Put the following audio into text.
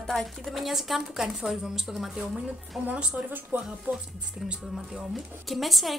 Δεν με νοιάζει καν που κάνει θόρυβο μες στο δωμάτιό μου. Είναι ο μόνος θόρυβος που αγαπώ αυτή τη στιγμή στο δωμάτιό μου. Και μέσα